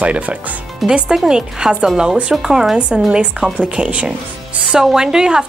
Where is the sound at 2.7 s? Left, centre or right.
Right.